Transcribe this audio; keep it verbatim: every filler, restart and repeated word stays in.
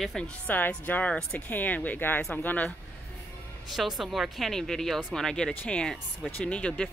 Different size jars to can with, guys. I'm gonna show some more canning videos when I get a chance, but you need your different